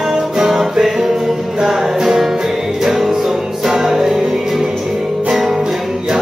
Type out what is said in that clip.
ก็เป็นได้ก็ยังสงสัย ยังอยาก